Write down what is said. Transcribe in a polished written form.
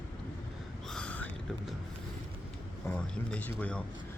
여러분들 힘내시고요.